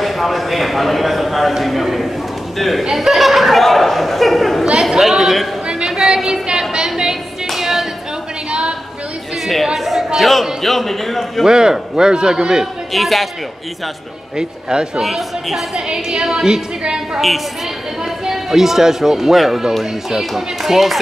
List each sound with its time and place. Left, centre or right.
0.0 s a man's voice: centre
4.9 s a man's voice: centre
5.7 s a sound: centre
7.4 s music: centre
8.5 s a sound: right
9.8 s a man's voice: centre
11.4 s a man's voice: centre
12.9 s a man's voice: centre
14.3 s a man's voice: right
15.0 s a man's voice: centre
15.7 s a man's voice: centre
18.2 s speech: centre